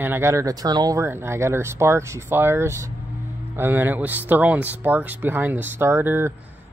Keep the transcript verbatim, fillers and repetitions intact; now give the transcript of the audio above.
And I got her to turn over, and I got her spark. She fires. And then it was throwing sparks behind the starter.